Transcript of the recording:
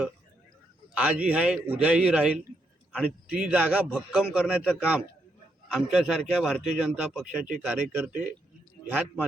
आजही आहे, उद्याही राहील आणि ती जागा भक्कम करण्याचं काम आमच्यासारख्या भारतीय जनता पक्षाचे कार्यकर्ते ह्याच.